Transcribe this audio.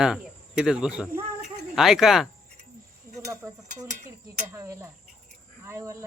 हा, इथेच बसून ऐका. गुलाबाचं फुल खिडकीच्या हवेला आई.